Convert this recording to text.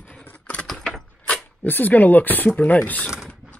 This is going to look super nice.